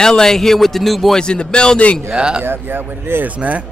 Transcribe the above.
LA here with the new boys in the building. Yeah, what it is, man.